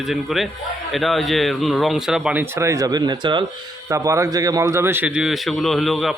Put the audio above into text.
Design করে। এটা ওই যে রং ছাড়া বাণিজ্য ছাড়াই যাবে, ন্যাচারাল। তারপর আরেক জায়গায় মাল যাবে, সেগুলো হলো।